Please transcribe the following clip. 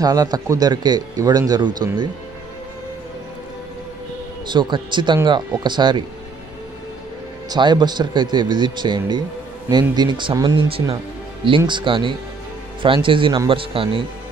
చాలా తక్కువ ధరకే ఇవ్వడం జరుగుతుంది. సో ఖచ్చితంగా ఒకసారి చాయ్ బస్టర్కి అయితే విజిట్ చేయండి. నేను దీనికి సంబంధించిన లింక్స్ కానీ ఫ్రాంచైజీ నంబర్స్ కానీ.